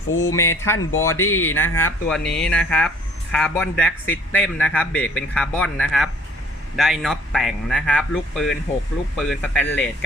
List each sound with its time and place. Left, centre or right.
0.2 s speech: centre
1.1 s speech: left
1.5 s a man's voice: centre